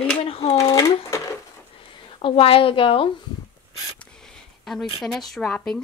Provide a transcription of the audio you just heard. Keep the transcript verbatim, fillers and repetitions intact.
We went home a while ago and we finished wrapping.